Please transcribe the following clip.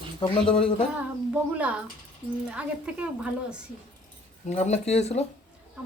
আপনাদের বাড়ি কোথায়? হ্যাঁ, বগুলা। আগের থেকে ভালো আছি। আপনার কী হয়েছিল?